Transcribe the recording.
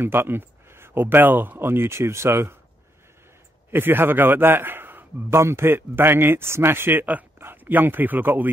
Button or bell on YouTube. So if you have a go at that, bump it, bang it, smash it. Young people have got all these.